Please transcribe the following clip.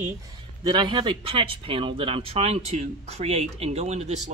That I have a patch panel that I'm trying to create and go into this.